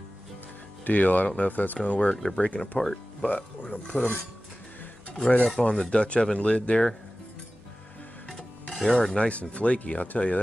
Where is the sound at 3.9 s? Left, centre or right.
Left.